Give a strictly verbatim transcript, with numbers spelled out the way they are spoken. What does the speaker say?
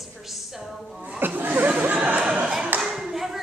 For so long. And we're never